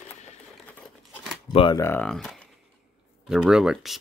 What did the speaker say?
But they're real